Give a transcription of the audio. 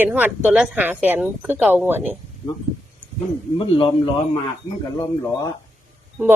นฮอดตัวละ500,000คือเก่างวดนี้ เนาะ มันล้อมล้อหมากมันก็ล้อมล้อ บ่